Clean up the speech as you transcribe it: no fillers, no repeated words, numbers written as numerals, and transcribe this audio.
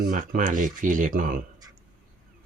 มักมาเลขพี่เลขน้อง